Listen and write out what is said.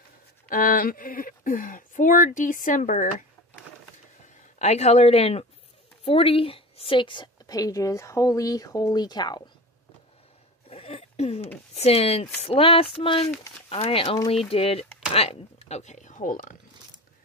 For December, I colored in 46 pages. Holy, holy cow. Since last month, I only did, okay, hold on.